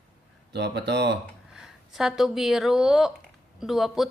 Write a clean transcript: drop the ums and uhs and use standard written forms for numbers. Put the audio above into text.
Tuh apa tuh? 1 biru, 2 putih.